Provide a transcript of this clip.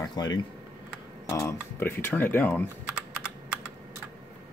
Backlighting. But if you turn it down,